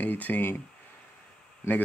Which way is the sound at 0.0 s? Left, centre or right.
Left.